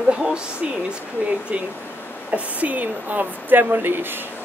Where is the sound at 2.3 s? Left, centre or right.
Right.